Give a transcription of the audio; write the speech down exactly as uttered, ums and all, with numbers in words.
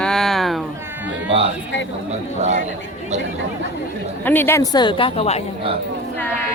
อ้าว ผู้ใหญ่บ้านตำบลบ้านกลางบ้านหลวง อันนี้แดนเซอร์กะกะวะยัง อ่า